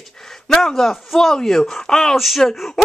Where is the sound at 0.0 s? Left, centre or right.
Centre.